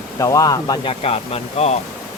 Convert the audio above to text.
แต่ว่าบรรยากาศมันก็